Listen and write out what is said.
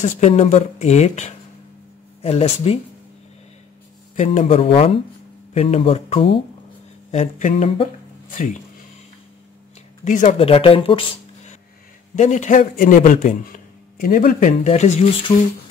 This is pin number 8 LSB, pin number 1, pin number 2 and pin number 3. These are the data inputs. Then it have enable pin. Enable pin that is used to